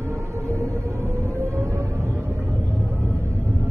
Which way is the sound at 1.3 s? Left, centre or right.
Right.